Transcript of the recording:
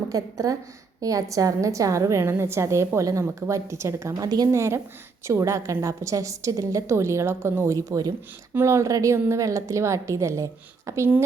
നമുക്ക് എത്ര ഈ അച്ചാറിന് ചാറ് വേണമെന്ന് വെച്ചാൽ അതേപോലെ നമുക്ക് വറ്റിച്ചെടുക്കാം. അധികം നേരം ചൂടാക്കണ്ട. അപ്പോൾ ജസ്റ്റ് ഇതിന്റെ തൊലികളൊക്കെ ഒന്ന് ഊരിപ്പോരും. നമ്മൾ ഓൾറെഡി ഒന്ന് വെള്ളത്തിൽ വാട്ടിയതല്ലേ. അപ്പോൾ ഇങ്ങനെ.